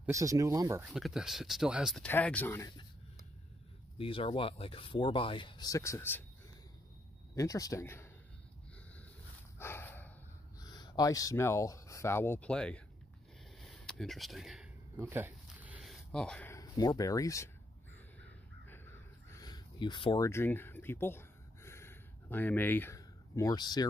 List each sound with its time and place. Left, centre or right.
0.0 s speech: centre
0.9 s speech: centre
4.0 s speech: left
7.3 s speech: centre
9.6 s dog: centre
10.6 s speech: centre
13.6 s a sound: centre
19.3 s a sound: centre